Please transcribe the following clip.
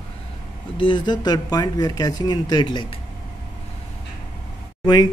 This is the third point we are catching in third leg. Going